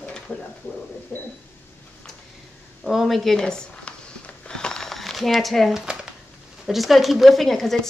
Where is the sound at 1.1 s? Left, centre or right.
Left.